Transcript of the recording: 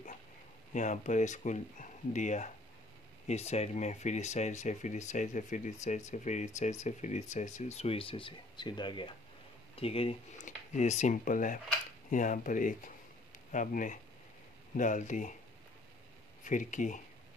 यहाँ पर इसको दिया इस साइड में, फिर इस साइड से, फिर इस साइड से, फिर इस साइड से, फिर इस साइड से, फिर इस साइड से, सुई से सीधा गया। ठीक है जी, ये सिंपल है। यहाँ पर एक आपने डाल दी फिरकी।